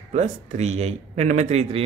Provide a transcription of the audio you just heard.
Plus 3i. ரெண்டுமே 3 3.